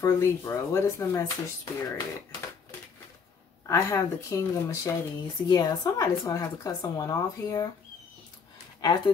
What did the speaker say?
For Libra, what is the message, Spirit? I have the King of Machetes. Yeah, somebody's going to have to cut someone off here. After